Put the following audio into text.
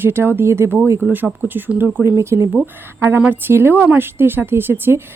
সেটাও দিয়ে দেবো। এগুলো সব কিছু সুন্দর করে মেখে নেব। আর আমার ছেলেও আমার সাথে এসেছে।